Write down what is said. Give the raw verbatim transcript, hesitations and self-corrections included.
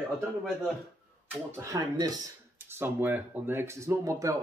I don't know whether I want to hang this somewhere on there because it's not on my belt.